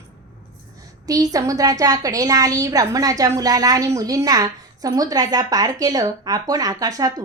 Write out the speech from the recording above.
ती समुद्राच्या कडेला आली. ब्राह्मणाच्या मुलाला आणि मुलींना समुद्राचा पार केलं. आपण आकाशात.